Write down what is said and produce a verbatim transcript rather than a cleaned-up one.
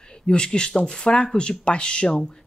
E os que estão fracos de paixão,